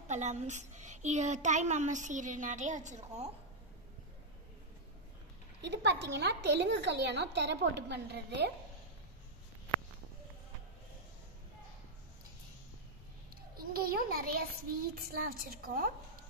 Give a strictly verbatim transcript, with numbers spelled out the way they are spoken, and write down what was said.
பழம், தாய் மாமா சீரு நிறைய வச்சுருக்கோம். இது பார்த்தீங்கன்னா தெலுங்கு கல்யாணம் திரை போட்டு பண்ணுறது. இங்கேயும் நிறைய ஸ்வீட்ஸ்லாம் வச்சுருக்கோம்.